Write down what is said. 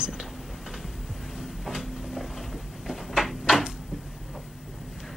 Sind.